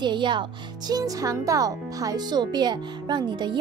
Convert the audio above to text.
药，清肠道、排宿便，让你的。